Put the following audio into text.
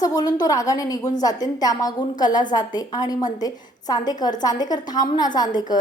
असं बोलून तो रागाने निघून जाते आणि त्यामागून कला जाते आणि म्हणते, चांदेकर, चांदेकर, थांब ना चांदेकर.